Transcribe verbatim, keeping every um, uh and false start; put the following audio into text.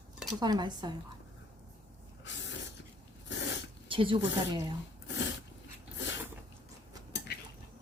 고사리 맛있어요. 이거. 제주 고사리예요.